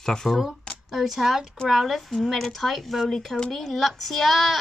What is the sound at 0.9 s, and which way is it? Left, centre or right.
Speech, centre.